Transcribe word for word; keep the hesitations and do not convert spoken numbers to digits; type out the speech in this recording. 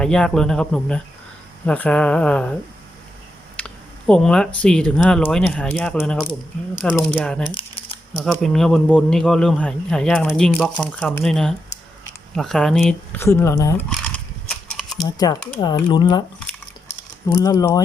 ายากเลยนะครับหนุ่มนะ ราคา องค์ละสี่ถึงห้าร้อยเนี่ยหายากเลยนะครับผมค่าลงยานะ แล้วก็เป็นเนื้อบนๆนี่ก็เริ่มหาหายากนะยิ่งบล็อกทองคำด้วยนะ ราคานี้ขึ้นแล้วนะ นะจากลุ้นละ ลุ้นละร้อย